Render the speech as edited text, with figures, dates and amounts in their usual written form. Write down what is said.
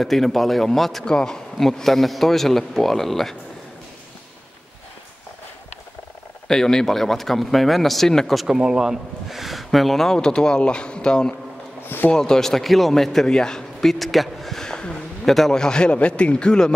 Helvetin paljon matkaa, mutta tänne toiselle puolelle ei ole niin paljon matkaa, mutta me ei mennä sinne, koska meillä on auto tuolla. Tää on 1,5 kilometriä pitkä ja täällä on ihan helvetin kylmä.